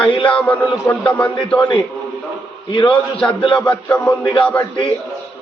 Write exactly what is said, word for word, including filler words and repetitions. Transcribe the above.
మహిళా మనులు కొంతమందితోని ఈరోజు సద్దుల బతుకమ్మ ఉంది కాబట్టి.